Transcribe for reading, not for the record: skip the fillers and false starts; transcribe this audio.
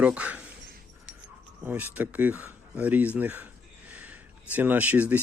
Ось таких різних. Ціна 60.